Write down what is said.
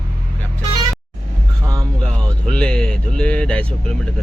Capture. Khamgaon, Dhule, Dhule 250 kilometre.